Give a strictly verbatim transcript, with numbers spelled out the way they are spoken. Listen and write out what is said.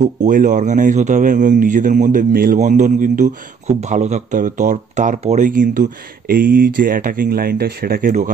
Well organise হতে হবে এবং নিজেদের মধ্যে মেলবন্ধন কিন্তু খুব ভালো থাকতে হবে। তারপরেই কিন্তু এই যে অ্যাটাকিং লাইনটা সেটাকে রোকা।